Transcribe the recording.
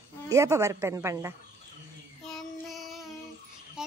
ಏಪ ಬರ್ಪೆನ್ ಪಂಡ.